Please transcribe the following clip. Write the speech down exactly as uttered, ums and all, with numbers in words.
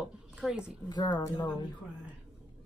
Crazy. Girl, no. Crying.